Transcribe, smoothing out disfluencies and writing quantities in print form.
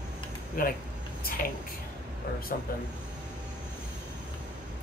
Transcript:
We got a tank or something.